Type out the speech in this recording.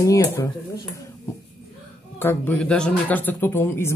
Не это. Как бы даже, мне кажется, кто-то из